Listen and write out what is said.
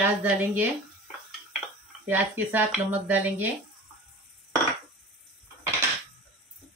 प्याज डालेंगे, प्याज के साथ नमक डालेंगे।